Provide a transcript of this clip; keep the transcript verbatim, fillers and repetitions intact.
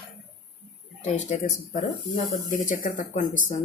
Taste అయితే super. ఇంకా కొద్దిగా చక్కెర తక్కువ అనిపిస్తుంది.